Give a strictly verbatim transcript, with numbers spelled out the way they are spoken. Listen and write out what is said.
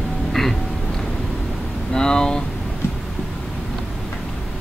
Now.